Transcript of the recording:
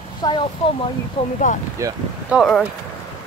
So I don't phone while you call me back? Yeah. Don't worry.